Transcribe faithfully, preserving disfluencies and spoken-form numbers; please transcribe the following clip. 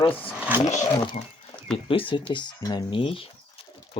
Розкішного. Підписуйтесь на мій.